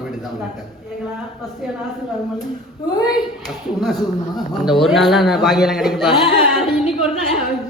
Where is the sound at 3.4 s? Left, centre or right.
Centre.